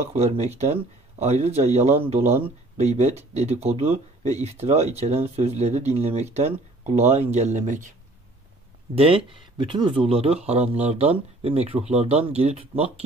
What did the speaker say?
Vermekten, ayrıca yalan dolan, gıybet, dedikodu ve iftira içeren sözleri dinlemekten kulağı engellemek. D. Bütün uzuvları haramlardan ve mekruhlardan geri tutmak ki.